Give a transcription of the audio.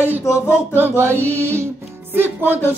Tô voltando aí. Se quando eu